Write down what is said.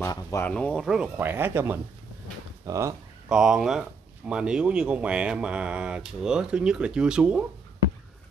Và nó rất là khỏe cho mình. Đó. Còn á, mà nếu như con mẹ mà sữa thứ nhất là chưa xuống.